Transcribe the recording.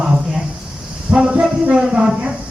วาล์วแก๊ส พอมันท่วมที่บริเวณวาล์วแก๊ส